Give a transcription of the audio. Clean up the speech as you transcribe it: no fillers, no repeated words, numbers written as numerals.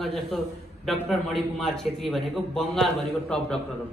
जस्तो डाक्टर मणिकुमार छेत्री भनेको बङ्गालभरिको टप डक्टर हुन्।